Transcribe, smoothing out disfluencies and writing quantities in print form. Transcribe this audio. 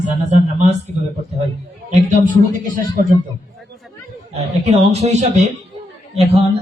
জানাজার নামাজ কিভাবে পড়তে হয় একদম শুরু থেকে শেষ পর্যন্ত। একটি অংশ হিসাবে এখন।